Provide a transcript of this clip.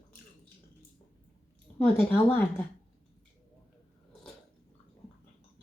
หัวไชเท้าหวานจ้ะ